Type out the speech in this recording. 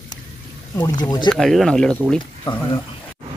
മുടിஞ்சു പോച്ച്. കഴുകണമല്ലോ തുളി.